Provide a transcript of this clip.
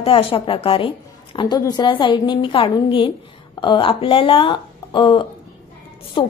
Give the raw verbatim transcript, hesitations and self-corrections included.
अशा प्रकारे आणि तो दुसऱ्या साईडने मी काढून घेईन. आपल्याला.